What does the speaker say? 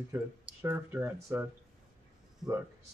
He could. Sheriff Durant said, "Look,